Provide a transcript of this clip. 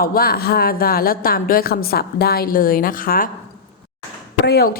ว่า هذا แล้วตามด้วยคำศัพท์ได้เลยนะคะ ประโยค